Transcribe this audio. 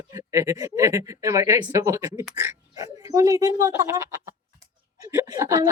Eh, may ex na po kami. Ulitin mo, tanga.